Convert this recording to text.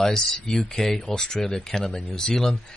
UK, Australia, Canada, New Zealand.